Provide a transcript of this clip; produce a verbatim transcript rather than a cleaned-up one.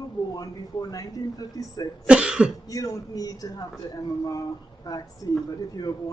Born before nineteen fifty-six, you don't need to have the M M R vaccine. But if you were born